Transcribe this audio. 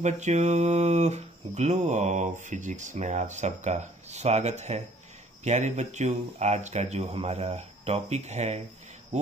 बच्चों, glow of physics में आप सबका स्वागत है। प्यारे बच्चों, आज का जो हमारा टॉपिक है वो